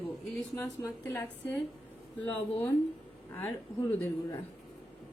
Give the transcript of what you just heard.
ইলিশ মাছ মাখতে লাগছে লবণ আর হলুদের গুঁড়া।